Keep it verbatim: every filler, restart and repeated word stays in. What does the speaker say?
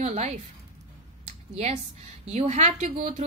Your life. Yes, you had to go through.